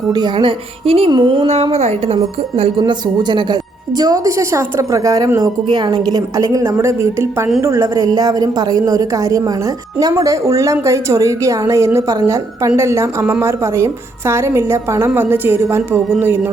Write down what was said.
കൂടിയാണ്. ഇനി മൂന്നാമതായിട്ട് നമുക്ക് നൽകുന്ന സൂചനകൾ ജ്യോതിഷശാസ്ത്ര പ്രകാരം നോക്കുകയാണെങ്കിലും അല്ലെങ്കിൽ നമ്മുടെ വീട്ടിൽ പണ്ടുള്ളവരെല്ലാവരും പറയുന്ന ഒരു കാര്യമാണ്, നമ്മുടെ ഉള്ളം കൈ ചൊറിയുകയാണ് എന്ന് പറഞ്ഞാൽ പണ്ടെല്ലാം അമ്മമാർ പറയും സാരമില്ല, പണം വന്നു ചേരുവാൻ പോകുന്നു.